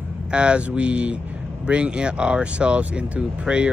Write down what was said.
As we bring ourselves into prayer.